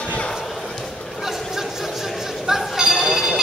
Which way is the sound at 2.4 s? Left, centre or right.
Centre.